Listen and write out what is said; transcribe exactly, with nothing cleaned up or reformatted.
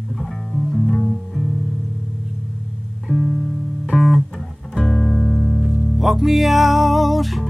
Walk me out.